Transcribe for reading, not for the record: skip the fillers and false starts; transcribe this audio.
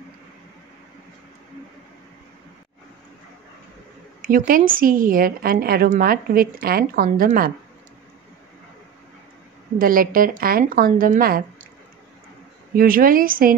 You can see here an arrow marked with N on the map. The letter N on the map usually seen